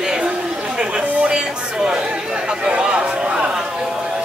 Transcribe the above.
ほうれん草、あとは。